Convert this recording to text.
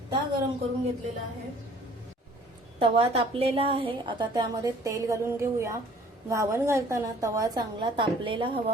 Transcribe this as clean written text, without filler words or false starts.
गरम करून घेतलेला आहे. तवा तापलेला आहे. आता त्यामध्ये तेल घालून घेऊया. घावन घालताना तवा चांगला तापलेला हवा.